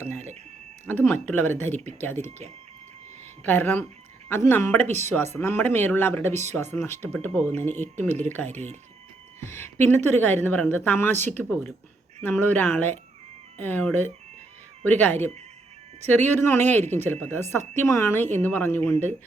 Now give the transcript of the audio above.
പറഞ്ഞാൽ അത് മറ്റുള്ളവരെ ധരിപ്പിക്കാതിരിക്കുക. കാരണം അത് നമ്മുടെ വിശ്വാസം, നമ്മുടെ മേലുള്ള അവരുടെ വിശ്വാസം നഷ്ടപ്പെട്ടു പോകുന്നതിന് ഏറ്റവും വലിയൊരു കാര്യമായിരിക്കും. പിന്നത്തെ ഒരു കാര്യം എന്ന് പറയുന്നത്, തമാശയ്ക്ക് പോലും നമ്മളൊരാളെ ോട് ഒരു കാര്യം, ചെറിയൊരു നുണയായിരിക്കും ചിലപ്പോൾ, അത് സത്യമാണ് എന്ന് പറഞ്ഞുകൊണ്ട്.